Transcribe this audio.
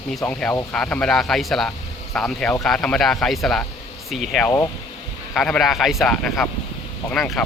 มี 2 แถวขาธรรมดาขาอิสระ 3 แถวขาธรรมดาขาอิสระ 4 แถว ขาธรรมดาขาอิสระนะครับ ของนั่งขับ